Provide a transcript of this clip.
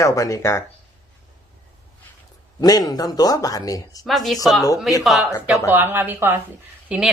วบัดนี้ก็ เน้นทำตัวบาดนี้ มาวิเคราะห์ สรุป วิเคราะห์ กัน เจ้าของมาวิเคราะห์สิเน้น